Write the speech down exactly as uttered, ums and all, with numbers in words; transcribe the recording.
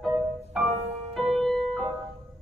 (no speech)